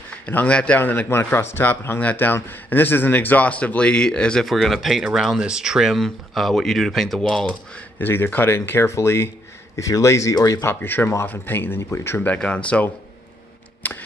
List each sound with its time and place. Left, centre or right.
0.3 s speech: centre
4.5 s speech: centre
8.0 s speech: left
10.6 s speech: left
12.2 s speech: centre
13.8 s a sound: left